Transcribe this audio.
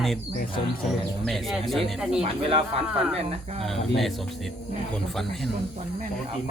นิท แม่สมสนิท แม่สมสนิท ฝันเวลาฝันฝันแม่นนะ แม่สมสนิทคนฝันแม่น คนฝันแม่น ปกติ